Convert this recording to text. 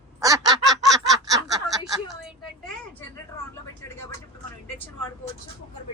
ఇంకొక విషయం ఏంటంటే జనరేటర్ ఆన్ లో పెట్టాడు కాబట్టి ఇప్పుడు మనం ఇండక్షన్ వాడుకోవచ్చు, కుక్కర్.